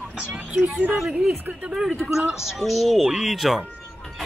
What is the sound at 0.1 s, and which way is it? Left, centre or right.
Speech, centre.